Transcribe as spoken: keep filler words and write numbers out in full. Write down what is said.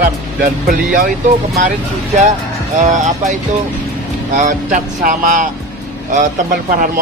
Dan beliau itu kemarin sudah uh, apa itu uh, chat sama uh, teman Farhan.